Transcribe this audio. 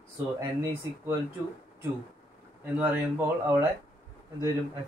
So n is equal to 2 എന്ന് പറയുമ്പോൾ അവിടെ എന്ത് വരും?